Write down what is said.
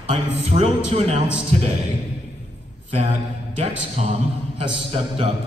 I'm thrilled to announce today that Dexcom has stepped up.